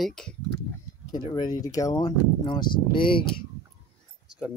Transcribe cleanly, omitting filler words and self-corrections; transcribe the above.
Get it ready to go on, nice and big. It's got